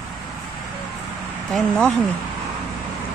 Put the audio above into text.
Tá enorme.